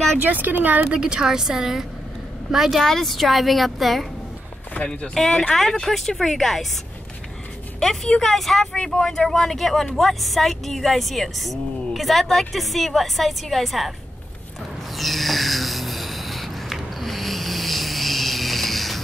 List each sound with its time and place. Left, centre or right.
0.2 s speech: right
0.8 s a woman's voice: centre
2.8 s speech: centre
4.8 s speech: centre
7.8 s speech: centre
15.0 s a sound: centre